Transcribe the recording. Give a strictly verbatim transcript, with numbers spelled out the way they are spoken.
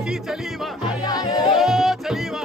Talima. Oh, Talima.